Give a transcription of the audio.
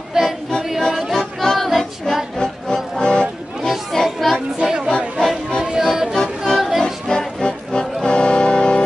Pendujou do kolečka dokola, když se chlapci opendujou do kolečka dokola.